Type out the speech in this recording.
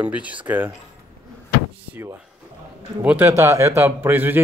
Бомбическая сила. Вот это произведение.